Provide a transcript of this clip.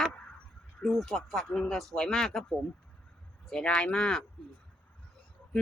บ ดูฝักหนึ่งก็สวยมากครับผม เสียดายมาก